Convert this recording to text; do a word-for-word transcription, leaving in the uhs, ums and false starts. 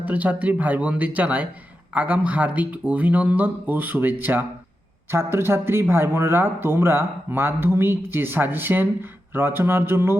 ছাত্রছাত্রী ভাই বোনদের জানাই আগাম হার্দিক অভিনন্দন ও শুভেচ্ছা। ছাত্রছাত্রী ভাই বোনেরা, তোমরা মাধ্যমিক যে সাজেশন রচনার জন্য।